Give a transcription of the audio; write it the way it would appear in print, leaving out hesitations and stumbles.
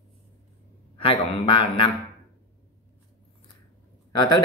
2 cộng 3 là 5. Rồi tới.